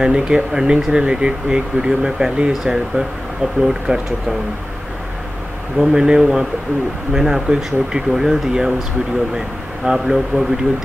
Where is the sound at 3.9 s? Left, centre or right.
Right.